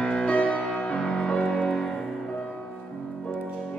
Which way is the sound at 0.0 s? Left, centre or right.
Left.